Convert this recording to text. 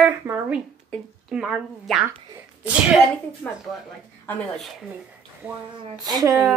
Maria. Does it do anything to my butt? Like, I mean, like, twerk, anything.